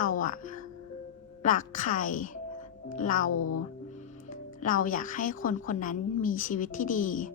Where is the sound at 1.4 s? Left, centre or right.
Centre.